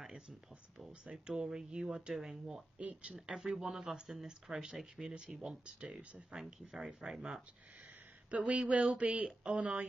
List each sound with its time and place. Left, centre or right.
1.0 s speech: centre
2.8 s speech: right
3.3 s speech: centre
5.1 s speech: centre
8.3 s speech: right